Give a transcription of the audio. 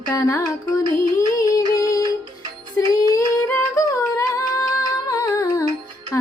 నాకు నీవే శ్రీ రఘురామ.